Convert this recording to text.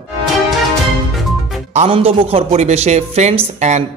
আনন্দমুখর পরিবেশে friends and